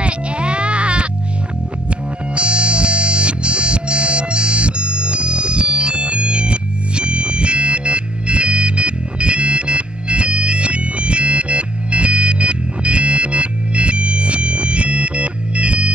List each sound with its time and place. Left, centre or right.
0.0 s music: right